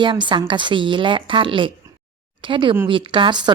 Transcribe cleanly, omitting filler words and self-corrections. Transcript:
ยม สังกะสี และธาตุเหล็ก แค่ดื่มวีทกราสส